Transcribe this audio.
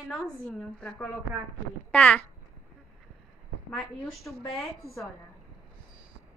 Menorzinho pra colocar aqui. Tá. Mas, e os tubetes, olha.